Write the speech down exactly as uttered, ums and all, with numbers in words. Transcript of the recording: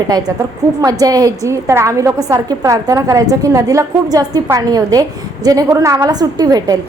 भेटायचा. तर खूप मजा यायची. तर आम्ही लोक सारखी प्रार्थना करायचो की नदीला खूप जास्ती पाणी येऊ दे, जेणेकरून आम्हाला सुट्टी भेटेल.